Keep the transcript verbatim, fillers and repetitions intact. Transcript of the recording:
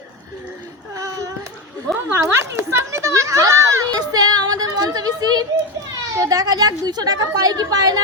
ও বাবা, নিঃশ্বাস নিতে পারছে না। এসছে আমাদের মঞ্চ বেশি। তো দেখা যাক দুইশো টাকা পাই কি পায় না।